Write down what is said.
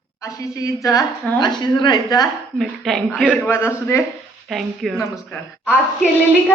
अशीच येत जा, अशीच राहायचा. Thank you. आशीर्वाद असू दे. Thank you. नमस्कार. आज केलेली.